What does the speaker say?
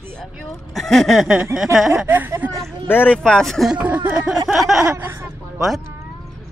Very fast. What?